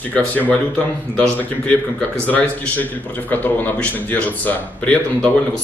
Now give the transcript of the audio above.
Ко всем валютам, даже таким крепким, как израильский шекель, против которого он обычно держится. При этом довольно